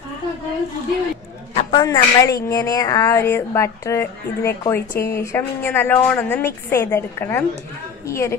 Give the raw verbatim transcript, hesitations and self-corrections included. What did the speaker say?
അപ്പം നമ്മൾ ഇങ്ങനെ ആ ഒരു ബട്ടർ ഇതിലേക്ക് ഒഴിച്ചതിന് ശേഷം ഇങ്ങനെ നല്ലോണം ഒന്ന് മിക്സ് ചെയ്തെടുക്കണം. ഈ ഒരു.